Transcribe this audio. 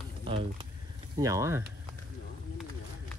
Ừ, nhỏ à.